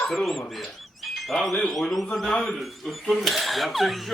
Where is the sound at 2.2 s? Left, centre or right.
Centre.